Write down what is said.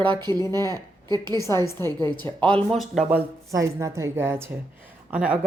ખીલીને કેટલી સાઇઝ થઈ ગઈ છે, ઓલમોસ્ટ ડબલ સાઇઝના થઈ ગયા છે. અને.